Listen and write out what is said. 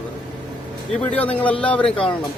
ഈ വീഡിയോ നിങ്ങളെല്ലാവരും കാണണം.